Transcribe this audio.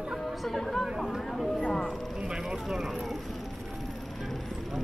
是干嘛呀？东白包车上。